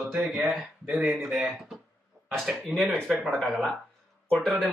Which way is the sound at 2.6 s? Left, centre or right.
Centre.